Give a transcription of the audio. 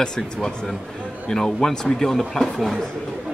Blessing to us, and you know, once we get on the platforms,